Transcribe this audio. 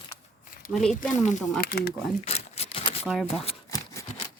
Maliit lang naman tong aking kuan. Car ba?